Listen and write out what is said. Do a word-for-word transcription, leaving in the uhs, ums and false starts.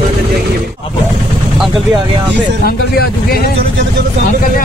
Uncle भी आ गए यहाँ पे। अंकल भी आ चुके हैं। चलो चलो चलो। अंकल ने।